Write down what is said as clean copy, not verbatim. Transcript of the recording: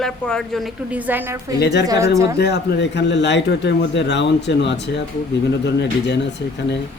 পরার জন্য একটু ডিজাইনার লেজার কাটের মধ্যে আপনার এখানে লাইট ওয়েটের মধ্যে রাউন্ড চেনও আছে আপু, বিভিন্ন ধরনের ডিজাইন আছে এখানে।